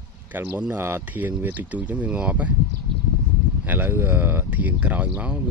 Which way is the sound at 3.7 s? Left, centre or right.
Right.